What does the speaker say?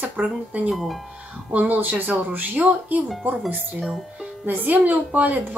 Прыгнуть на него. Он молча взял ружье и в упор выстрелил. На землю упали два.